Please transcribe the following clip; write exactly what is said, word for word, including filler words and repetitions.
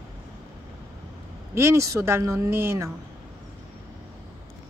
Vieni su dal nonnino.